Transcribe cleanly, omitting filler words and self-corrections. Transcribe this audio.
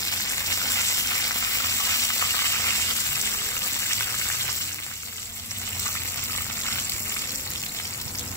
(no speech)